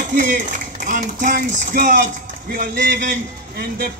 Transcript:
Lucky and thanks God we are living in the